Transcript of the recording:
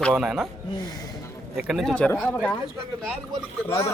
బాగున్నాయనా? ఎక్కడి నుంచి వచ్చారు?